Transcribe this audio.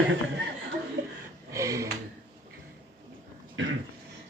Amin, amin.